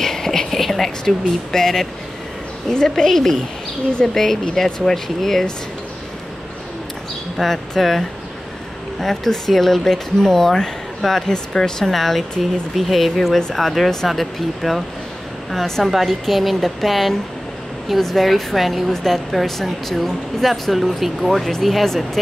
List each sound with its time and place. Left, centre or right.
0.0 s a woman's voice: centre
3.1 s speech: centre
7.3 s speech: centre
9.0 s speech: centre
11.9 s a woman's voice: centre
21.8 s speech: centre